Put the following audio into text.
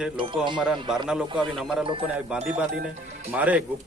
લોકો અમારા બહારના લોકો આવીને અમારા લોકોને આવી બાંધી બાંધીને મારે.